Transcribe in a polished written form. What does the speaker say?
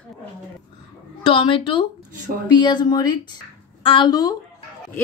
Tomato, পেঁয়াজ মরিচ, আলু।